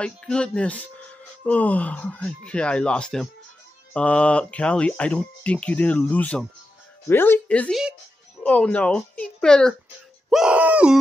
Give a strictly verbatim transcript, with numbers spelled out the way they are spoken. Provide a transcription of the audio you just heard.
My goodness. Oh, okay, I lost him. Uh, Callie, I don't think you didn't lose him. Really? Is he? Oh no, he better. Woo!